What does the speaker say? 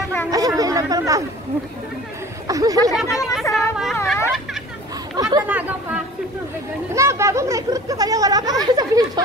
Ay, available ka. Wala kang asawa, ha? Mga dalaga pa. Na, bagong recruit ko kaya wala pa kayo sa video.